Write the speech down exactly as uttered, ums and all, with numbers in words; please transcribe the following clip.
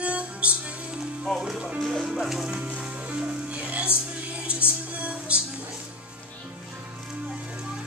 Loves me. Oh, we about, we about to Yes, for he just loves me.